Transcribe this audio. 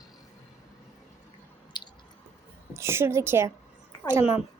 Şuradaki. Hayır. Tamam.